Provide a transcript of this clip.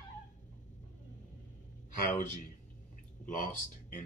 High OG, Lost in.